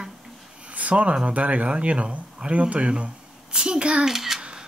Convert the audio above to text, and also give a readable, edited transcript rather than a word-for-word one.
そうなの？誰が言うの？ありがとう言うの？違う。